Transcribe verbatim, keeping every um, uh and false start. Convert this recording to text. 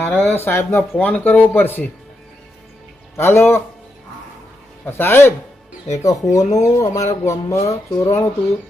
મારે સાહેબને ફોન કરવો પડશે. હાલો સાહેબ, એક હોનું અમારા ગામમાં ચોરવાનું હતું.